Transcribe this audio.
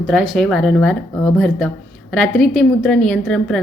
मूत्राशय वारंवार भरतं. रात्री ते मूत्र नियंत्रण.